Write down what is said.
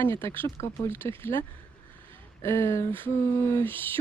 Nie tak szybko, policzę chwilę.